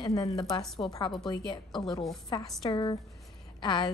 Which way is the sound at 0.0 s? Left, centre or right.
Centre.